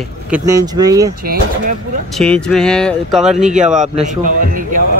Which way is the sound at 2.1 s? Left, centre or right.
Centre.